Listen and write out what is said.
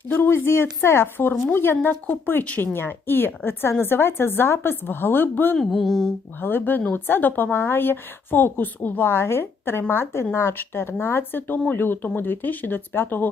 Друзі, це формує накопичення, і це називається запис в глибину. В глибину. Це допомагає фокус уваги тримати на 14 лютому 2025.